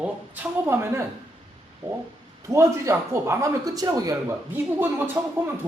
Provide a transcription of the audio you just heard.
창업하면은 도와주지 않고 망하면 끝이라고 얘기하는 거야. 미국은 뭐 창업하면.